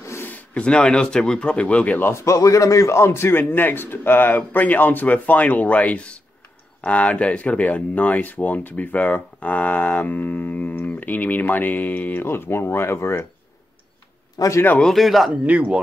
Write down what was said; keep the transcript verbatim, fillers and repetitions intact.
Because knowing us two, we probably will get lost. But we're gonna move on to a next, uh, bring it on to a final race. And uh, it's gonna be a nice one, to be fair. Um, eeny, meeny, miny. Oh, there's one right over here. Actually, no, we'll do that new one.